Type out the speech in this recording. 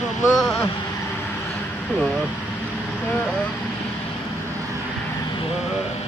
అమ్మా.